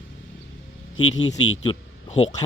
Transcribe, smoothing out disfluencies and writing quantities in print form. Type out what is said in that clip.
ที่ 4.65